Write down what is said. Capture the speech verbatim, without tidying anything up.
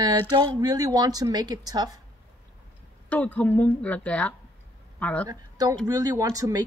Uh, don't really want to make it tough. Tôi không muốn là kẻ. Mà được. Don't really want to make.